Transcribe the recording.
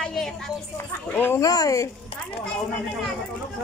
Oo nga eh.